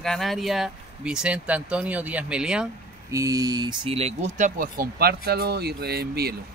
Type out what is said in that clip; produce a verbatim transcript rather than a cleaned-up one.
Canaria, Vicente Antonio Díaz Melián. Y si les gusta, pues compártalo y reenvíelo.